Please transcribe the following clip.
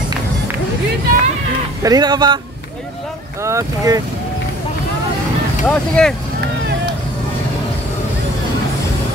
Kanina ka pa? Ngayon lang. Ah, sige. Ah, sige.